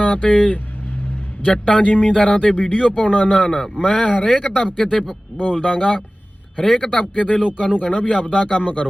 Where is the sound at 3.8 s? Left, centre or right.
Left.